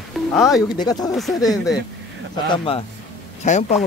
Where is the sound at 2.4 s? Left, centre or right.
Left.